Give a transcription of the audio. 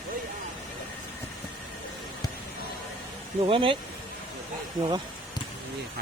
อยู่ไหมเมฆ อยู่ปะ